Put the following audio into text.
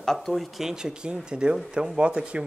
A torre quente aqui, entendeu? Então bota aqui o